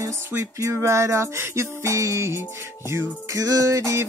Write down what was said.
Sweep you right off your feet. You could even.